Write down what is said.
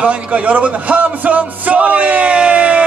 방이니까 여러분 함성 소리!